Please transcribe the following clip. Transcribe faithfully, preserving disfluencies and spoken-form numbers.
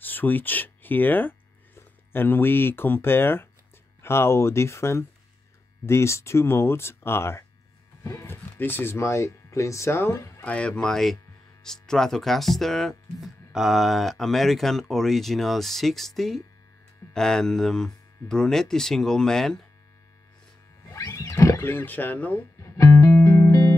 Switch here and we compare how different these two modes are. This is my clean sound. I have my Stratocaster, uh, American Original sixty and um, Brunetti Single Man, clean channel.